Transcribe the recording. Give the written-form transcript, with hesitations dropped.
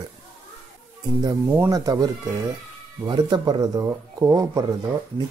இந்த மூணை தவிர்த்து வருத்தப்படுறதோ கோவப்படுறதோ.